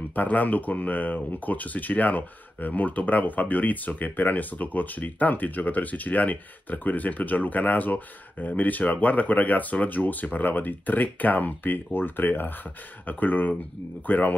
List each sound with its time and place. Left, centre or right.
0.1 s speech: left